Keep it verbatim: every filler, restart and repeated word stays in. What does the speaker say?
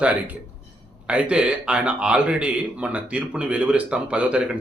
తారీఖే. అయితే ఆయన ఆల్రెడీ మొన్న తీర్పుని వెలువరిస్తాము పదో తారీఖు.